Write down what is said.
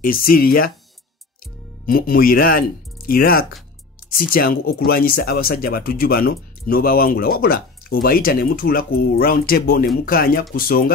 E Syria, mu Iran, Iraq, si kyangu okulwanyisa abasajja batujju bano n'obawangula, wabula obayita ne mutuula ku round table ne mukaanya ku nsonga.